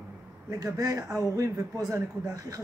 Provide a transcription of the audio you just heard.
לגבי ההורים, ופה זו הנקודה הכי חשובה.